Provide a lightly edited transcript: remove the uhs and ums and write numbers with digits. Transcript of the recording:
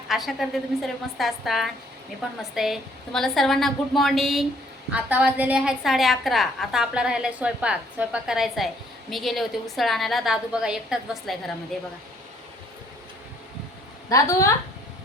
आशा करते तुम्ही सर्व मस्त असता. मी पण मस्त आहे. तुम्हाला सर्वांना गुड मॉर्निंग. आता वाजलेले आहेत 11:30. आता आपला राहिला आहे स्वयंपाक. स्वयंपाक करायचा आहे. मी गेले होते उसळ आणायला. दादू बघा एकटाच बसलाय घरामध्ये. बघा दादू.